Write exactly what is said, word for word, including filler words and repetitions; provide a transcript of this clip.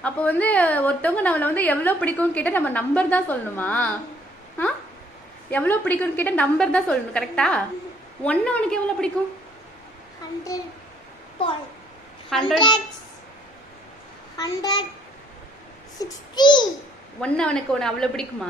அப்போ வந்து ஒருத்தவங்க நம்மளை வந்து எவ்வளோ பிடிக்கும்னு கேட்டால் நம்ம நம்பர் தான் சொல்லணுமா? ஆ, எவ்வளோ பிடிக்கும்னு கேட்டால் நம்பர் தான் சொல்லணும், கரெக்டா? ஒன்று உனக்கு எவ்வளோ பிடிக்கும்? Hundred point Hundred. Hundred sixty. ஒன்று அவனுக்கு ஒன்று அவ்வளோ பிடிக்குமா?